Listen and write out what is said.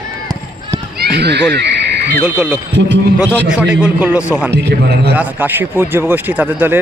গোল গোল করলো, প্রথম শটে গোল করলো সোহান। কাশীপুর যুবগোষ্ঠী তাদের দলের।